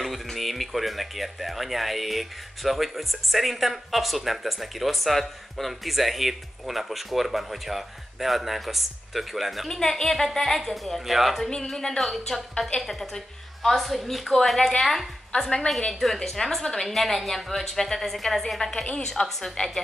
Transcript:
Aludni, mikor jönnek érte anyáék, szóval, hogy szerintem abszolút nem tesz neki rosszat, mondom, 17 hónapos korban, hogyha beadnánk, az tök jó lenne. Minden érveddel egyetértek, tehát hogy minden dolog, csak hát érted, tehát, hogy az, hogy mikor legyen, az meg megint egy döntés. Nem azt mondom, hogy ne menjen bölcsibe, tehát ezekkel az érvekkel én is abszolút egyet.